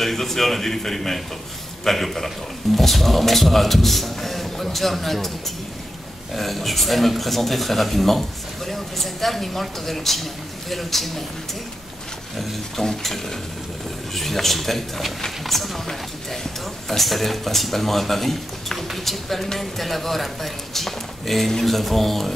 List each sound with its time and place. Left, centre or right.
0.0 s a man's voice: centre
6.3 s a man's voice: centre
12.8 s a man's voice: centre
16.9 s a man's voice: centre